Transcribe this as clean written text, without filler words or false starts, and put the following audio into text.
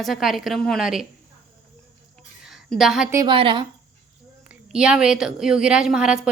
कार्यक्रम होणार आहे. 10 ते 12 या वेळेत योगीराज महाराज.